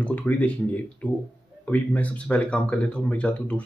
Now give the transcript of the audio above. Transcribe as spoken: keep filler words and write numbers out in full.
उनको थोड़ी देखेंगे। तो अभी मैं सबसे पहले काम कर लेता हूँ, मैं जाता हूँ दोस्तों।